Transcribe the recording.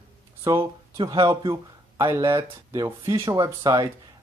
So to help you, I let the official website.